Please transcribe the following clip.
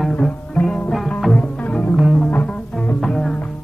(no speech)